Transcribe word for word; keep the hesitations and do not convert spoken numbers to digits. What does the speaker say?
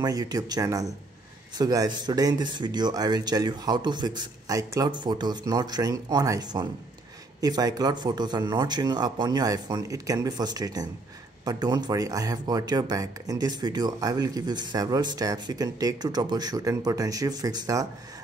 My YouTube channel. So guys, today in this video I will tell you how to fix iCloud Photos not showing on iPhone. If iCloud Photos are not showing up on your iPhone, it can be frustrating. But don't worry, I have got your back. In this video, I will give you several steps you can take to troubleshoot and potentially fix the